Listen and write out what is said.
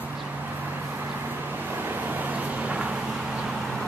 (no speech)